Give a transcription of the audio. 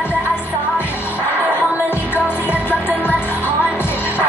That I saw him. Wonder how many girls he had left and left haunted.